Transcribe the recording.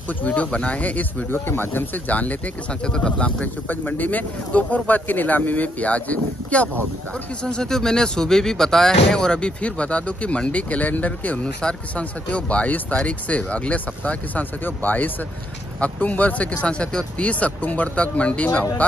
कुछ वीडियो बनाए हैं, इस वीडियो के माध्यम से जान लेते हैं किसान साथियों रतलाम कृषि उपज मंडी में दोपहर बाद की नीलामी में प्याज क्या भाव बिका। और किसान साथियों मैंने सुबह भी बताया है और अभी फिर बता दूं कि मंडी कैलेंडर के अनुसार किसान साथियों 22 तारीख से अगले सप्ताह किसान साथियों 22 अक्टूबर से किसान साथियों 30 अक्टूबर तक मंडी में अवकाश।